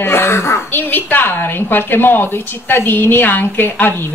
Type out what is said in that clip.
invitare in qualche modo i cittadini anche a vivere.